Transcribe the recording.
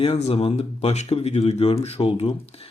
Zamanda başka bir videoda görmüş olduğum.